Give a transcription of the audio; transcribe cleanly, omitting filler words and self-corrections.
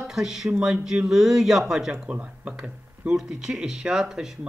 Taşımacılığı yapacak olan, bakın yurt içi eşya taşıma.